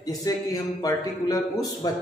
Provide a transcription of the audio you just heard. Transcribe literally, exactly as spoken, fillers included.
जिससे कि हम पर्टिकुलर उस बच्चे।